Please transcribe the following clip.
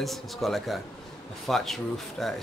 It's got like a thatch roof.